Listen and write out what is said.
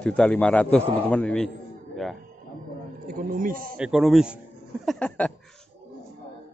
Juta 500 teman-teman ini ya. Ekonomis. Ekonomis.